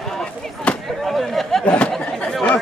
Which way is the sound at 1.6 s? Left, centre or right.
Centre.